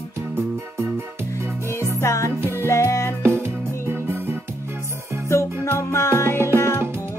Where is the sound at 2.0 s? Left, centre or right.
Left.